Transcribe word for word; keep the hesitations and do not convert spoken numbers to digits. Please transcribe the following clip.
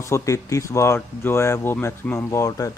सौ तैंतीस वाट जो है वो मैक्सिमम what है।